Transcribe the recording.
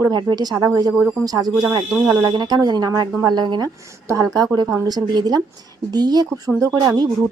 পুরো ভ্যাট ভেটে সাদা হয়ে যাবে, ওইরকম সাজগোজ আমার একদমই ভালো লাগে না, কেন জানি না আমার একদম ভালো লাগে না। তো হালকা করে ফাউন্ডেশন দিয়ে দিলাম, দিয়ে খুব সুন্দর করে আমি ভ্রুটা।